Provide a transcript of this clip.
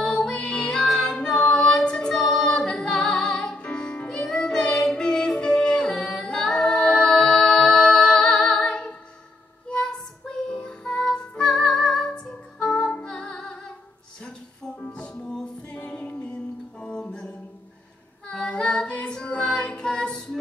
We are not at all alike. You make me feel alive. Yes, we have that in common. Such one small thing in common. Our love is like a